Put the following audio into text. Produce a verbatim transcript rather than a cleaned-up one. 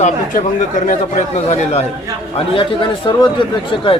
अपेक्षाभंग करण्याचा प्रयत्न झालेला आहे आणि या ठिकाणी सर्व जे प्रेक्षक आहेत.